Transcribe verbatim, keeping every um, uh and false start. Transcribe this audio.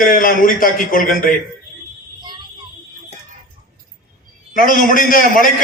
நான் உரித்தாக்கிக் கொள்கின்றேன். நடந்து முடிந்த மழை.